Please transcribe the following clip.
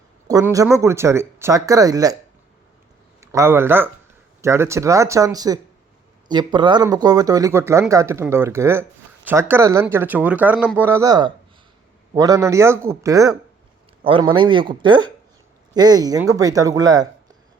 கொஞ்சமாக குடித்தார், சர்க்கரை இல்லை. அவள் தான் கிடச்சிட்றா சான்ஸு, எப்பட்றா நம்ம கோபத்தை வெளிக்கொட்டலான்னு காத்துட்டு இருந்தவருக்கு சர்க்கரை இல்லைன்னு கிடைச்ச ஒரு காரணம் போகிறாதா? உடனடியாக கூப்பிட்டு அவர் மனைவியை கூப்பிட்டு, ஏய் எங்கே போய் தடுக்குள்ள?